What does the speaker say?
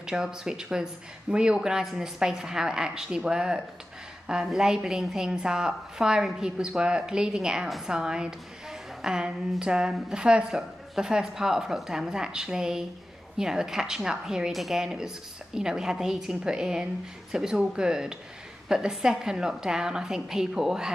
Jobs, which was reorganising the space for how it actually worked, labelling things up, firing people's work, leaving it outside. And the first part of lockdown was actually, you know, a catching up period again. It was, you know, we had the heating put in, so it was all good. But the second lockdown, I think people